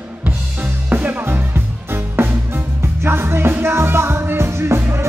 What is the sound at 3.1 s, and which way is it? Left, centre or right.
Music, right.